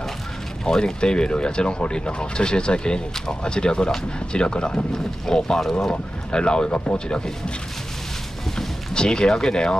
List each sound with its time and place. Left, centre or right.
0.7 s speech: centre
6.3 s speech: left
8.5 s speech: centre